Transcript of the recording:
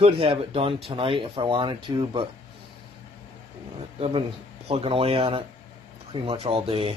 Could have it done tonight if I wanted to, but I've been plugging away on it pretty much all day.